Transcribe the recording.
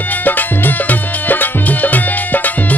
(no speech)